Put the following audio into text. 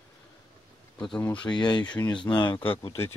Потому что я еще не знаю, как вот эти.